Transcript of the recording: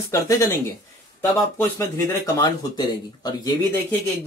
करते चलेंगे तब आपको इसमें धीरे धीरे कमांड होते रहेगी। और ये भी देखिए कि एक